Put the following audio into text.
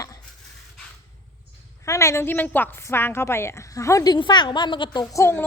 ข้างในตรงที่มันกวักฟางเข้าไปอ่ะเขาดึงฟางออกมามันก็ตกโค้งล